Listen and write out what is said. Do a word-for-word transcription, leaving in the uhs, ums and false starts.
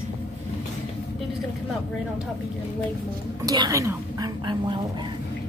Baby's gonna come out right on top of your leg, Mom. Yeah, I know. I'm, I'm well aware.